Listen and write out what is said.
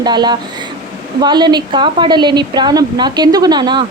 ఉండాలా? వాళ్ళని కాపాడలేని ప్రాణం నాకెందుకు నానా?